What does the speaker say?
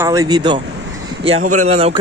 Відео. Я говорила на